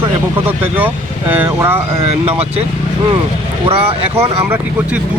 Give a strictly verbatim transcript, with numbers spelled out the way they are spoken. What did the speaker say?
এবং সদর থেকেও আহ, ওরা আহ, নামাচ্ছে। হুম, ওরা এখন আমরা কি করছি।